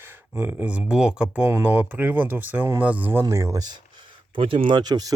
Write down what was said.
З блока повного приводу все у нас дзвонилось. Потім почав.